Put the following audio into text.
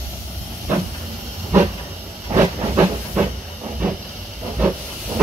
(no speech)